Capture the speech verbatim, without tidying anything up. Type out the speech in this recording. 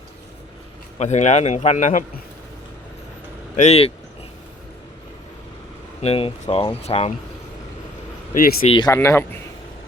มาถึงแล้วหนึ่งคันนะครับ อีก หนึ่งสองสาม อีกสี่คันนะครับ